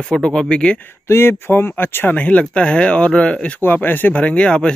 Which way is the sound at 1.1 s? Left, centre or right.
Left.